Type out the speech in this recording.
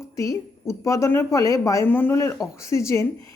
শক্তি উৎপাদনের ফলে বায়ুমণ্ডলের অক্সিজেন।